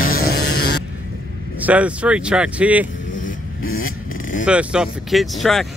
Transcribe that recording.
So there's three tracks here. First off, the kids track.